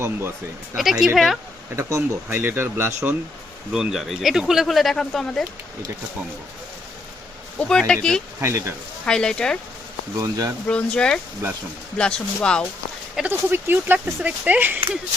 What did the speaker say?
Combo আছে। এটা কি ভাইয়া? এটা কম্বো, হাইলাইটার, ব্লাশন, ব্রোঞ্জার। এই যে একটু খুলে খুলে দেখান তো আমাদের। এটা একটা কম্বো। উপরেরটা কি? Highlighter. Highlighter, bronzer, bronzer, blush on. Blush on. Wow, এটা তো খুবই কিউট লাগতেছে দেখতে।